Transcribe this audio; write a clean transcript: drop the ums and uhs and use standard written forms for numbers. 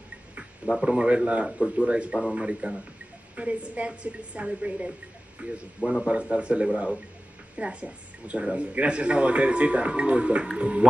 Va a promover la cultura hispanoamericana. It is meant to be celebrated. Y es bueno para estar celebrado. Gracias. Muchas gracias. Gracias a vos, Teresita. Un gusto.